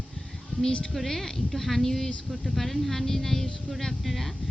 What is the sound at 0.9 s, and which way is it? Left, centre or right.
Speech, centre.